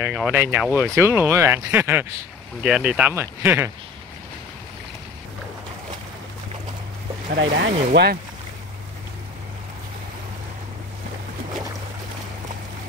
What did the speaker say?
Ngồi đây nhậu rồi sướng luôn mấy bạn. Kia anh đi tắm rồi. Ở đây đá nhiều quá.